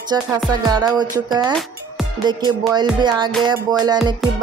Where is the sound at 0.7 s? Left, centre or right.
Centre.